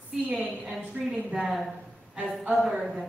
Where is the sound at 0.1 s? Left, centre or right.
Right.